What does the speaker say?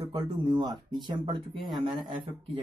Equal to mu R, पीछे हम पढ़ चुके हैं, यहाँ मैंने एफ एफ की।